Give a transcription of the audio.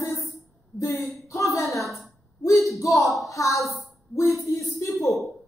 The covenant which God has with his people.